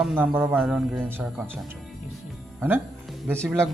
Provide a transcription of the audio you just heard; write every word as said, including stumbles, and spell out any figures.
Number of iron grains are concentrate, হয়নে? বেছিবিলাক।